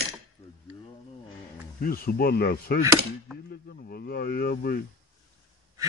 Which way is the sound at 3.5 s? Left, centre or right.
Left.